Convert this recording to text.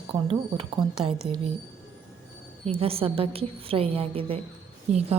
ಹಾಕ್ಕೊಂಡು ಹುರ್ಕೊತಾ ಇದ್ದೀವಿ. ಈಗ ಸಬ್ಬಕ್ಕಿ ಫ್ರೈ ಆಗಿದೆ. ಈಗ.